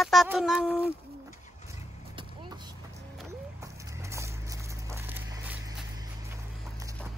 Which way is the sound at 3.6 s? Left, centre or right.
Centre.